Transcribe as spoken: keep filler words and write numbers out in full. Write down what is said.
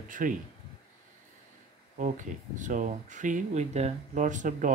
Tree. Okay, so tree with the lots of.